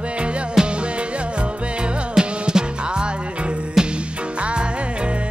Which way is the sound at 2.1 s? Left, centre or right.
Centre.